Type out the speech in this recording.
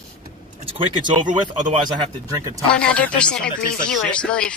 It's quick, it's over with. Otherwise, I have to drink a ton. 100% agree. Viewers voted.